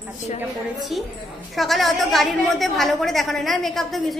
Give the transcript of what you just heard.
এটা পরেছি সকালে, অত গাড়ির মধ্যে ভালো করে দেখানো না, মেকআপ তো কিছু।